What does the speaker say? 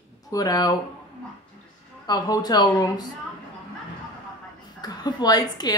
Put out of hotel rooms. Flights canceled.